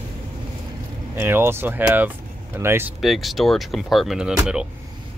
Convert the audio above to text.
And you also have a nice big storage compartment in the middle.